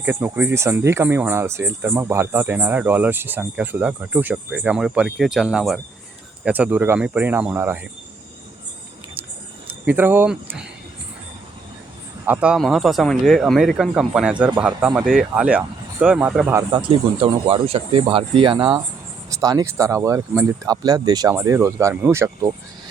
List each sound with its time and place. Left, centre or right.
0.0 s speech: centre
9.6 s speech: centre
12.2 s speech: centre
16.6 s speech: centre